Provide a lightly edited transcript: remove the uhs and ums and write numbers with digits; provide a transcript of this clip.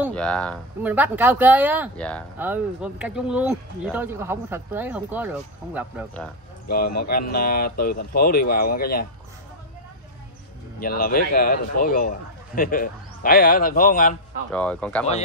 Dạ. Mình bắt cao kê á. Dạ. Ừ, còn cá chung luôn. Vậy thôi chứ không có thực tế, không có được, không gặp được. Dạ. Rồi một anh từ thành phố đi vào nha cả nhà. Nhìn là biết ở thành phố vô à. Phải ở thành phố không anh? Rồi con cảm ơn.